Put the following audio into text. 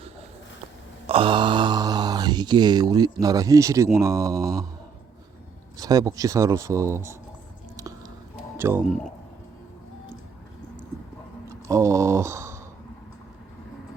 아, 이게 우리나라 현실이구나. 사회복지사로서 좀, 어,